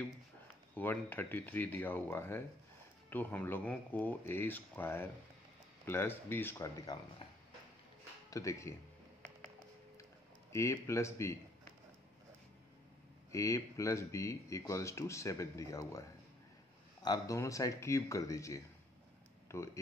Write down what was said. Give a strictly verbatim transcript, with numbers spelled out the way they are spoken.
One thirty three दिया हुआ है, तो हम लोगों को a square plus b square निकालना है। तो देखिए a plus b a plus b equals to seven दिया हुआ है। आप दोनों साइड क्यूब कर दीजिए तो।